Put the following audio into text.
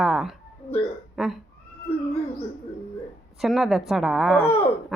చిన్నది తెచ్చాడా?